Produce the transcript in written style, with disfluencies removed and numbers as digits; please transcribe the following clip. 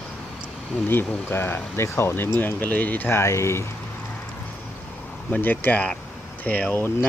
วันนี้ผมก็ได้เข้าในเมืองก็เลยได้ถ่าย บรรยากาศแถวหน